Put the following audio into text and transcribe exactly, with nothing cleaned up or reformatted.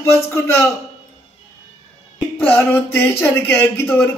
పోసుకున్నావు. ప్రాణం దేశానికి అంకితం.